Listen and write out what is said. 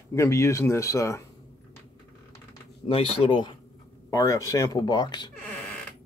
I'm going to be using this nice little RF sample box.